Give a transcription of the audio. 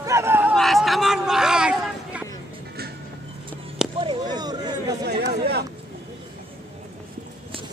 Come on, boys.